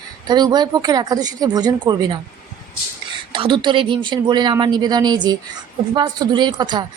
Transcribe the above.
তবে উভয় পক্ষের একাদশীতে ভোজন করবে না। তদুত্তরে ভীমসেন বললেন, আমার নিবেদন এই যে, উপবাস তো দূরের কথা,